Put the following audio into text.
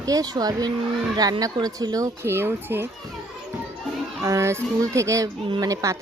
Soybean রান্না করেছিল, খেয়েওছে। School থেকে মানে পাতা।